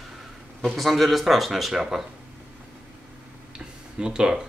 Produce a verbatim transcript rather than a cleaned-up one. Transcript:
Вот на самом деле страшная шляпа. Ну так.